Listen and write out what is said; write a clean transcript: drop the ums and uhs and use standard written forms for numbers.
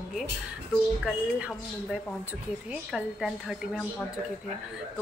तो कल हम मुंबई पहुंच चुके थे, कल 10:30 में हम पहुंच चुके थे।